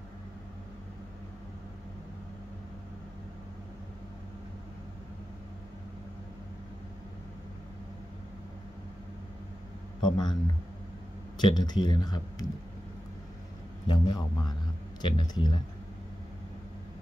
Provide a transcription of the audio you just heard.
ประมาณ 7 นาทีเลยนะครับ ยังไม่ออกมานะครับ 7 นาทีแล้ว